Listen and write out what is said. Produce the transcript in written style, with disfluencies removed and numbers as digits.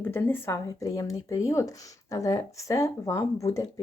Буде не самий приємний період, але все вам буде.